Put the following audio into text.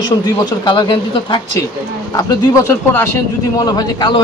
2 বছর colour guarantee তো থাকছেই। আপনি 2 বছর পর আসেন, যদি মনে হয় যে কালো।